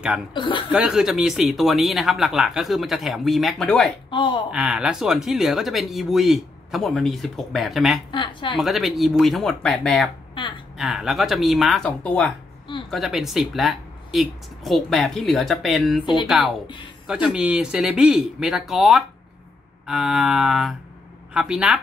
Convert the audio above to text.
กัน ก็คือจะมี 4 ตัวนี้นะครับ หลักๆ ก็คือมันจะแถม VMAX มาด้วย อ๋อ และส่วนที่เหลือก็จะเป็น EV ทั้งหมดมันมี 16 แบบใช่ไหม อ่ะใช่ มันก็จะเป็น EV ทั้งหมด 8 แบบ อ่ะ แล้วก็จะมีม้า 2 ตัว อืม ก็จะเป็น 10 และอีก 6 แบบที่เหลือจะเป็นตัวเก่า ก็จะมีเซเลบี้เมตากอสฮาปินัท